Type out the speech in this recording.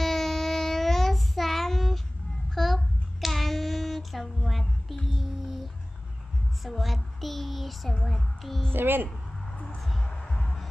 แล้วซ้ำพบกันสวัสดี สวัสดี สวัสดี เซเว่น.